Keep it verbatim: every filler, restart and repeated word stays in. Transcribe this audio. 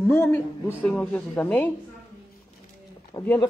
Nome do Senhor Jesus. Amém? Fabiano.